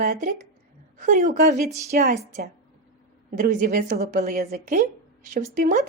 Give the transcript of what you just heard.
Петрик хрюкав від щастя. Друзі висолопили язики, щоб спіймати.